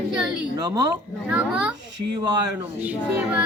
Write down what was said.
নম শিবায় নমঃ।